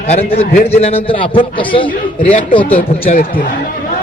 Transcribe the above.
कारण तिथे भेट दिल्यानंतर आपण कसं रिॲक्ट होतोय पुढच्या व्यक्तीला.